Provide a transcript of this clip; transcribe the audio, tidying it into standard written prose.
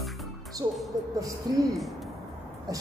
So there's three.